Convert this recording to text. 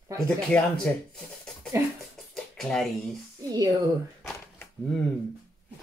With the Chianti. Clarice. You.